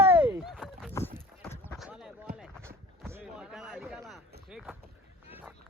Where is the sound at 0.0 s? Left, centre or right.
Centre.